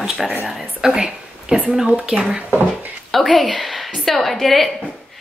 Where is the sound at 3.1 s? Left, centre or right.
Centre.